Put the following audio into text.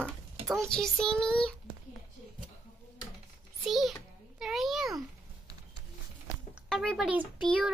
Don't you see me? See? There I am. Everybody's beautiful.